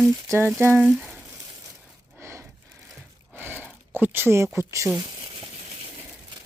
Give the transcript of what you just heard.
짜잔. 고추에 고추.